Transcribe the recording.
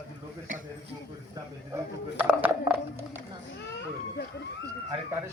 লোকের সাথে এরকম করে চাপে যদি উপর করে চাপে, পড়ে যাবে। আর তাদের।